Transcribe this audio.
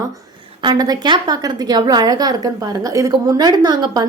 And அந்த gap பார்க்கறதுக்கு எவ்வளோ அழகாக இருக்குன்னு பாருங்க. இதுக்கு முன்னாடி நாங்கள் பண்ண